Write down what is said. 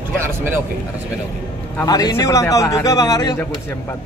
Cuma aransemennya oke, aransemennya oke. Hari ini ulang tahun juga Bang Ariel. Usia 4.